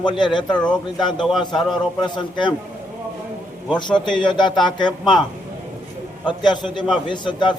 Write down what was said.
મૂલ્યે નેત્ર રોગ નિદાન, દવા, સારવાર, ઓપરેશન કેમ્પ વર્ષોથી યોજાતા આ કેમ્પમાં અત્યાર સુધીમાં 20,000.